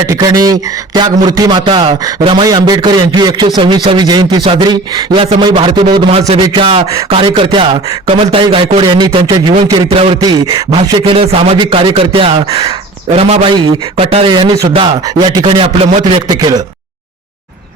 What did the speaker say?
ठिकाणी त्यागमूर्ती माता रमाई आंबेडकर यांची 126वी जयंती साजरी. या समय भारतीय बौद्ध महासभेच्या कार्यकर्त्या कमलताई गायकवाड यांनी त्यांच्या जीवनचरित्रावरती भाष्य केलं. सामाजिक कार्यकर्त्या रमाबाई कटारे यांनी सुद्धा या ठिकाणी आपलं मत व्यक्त केलं.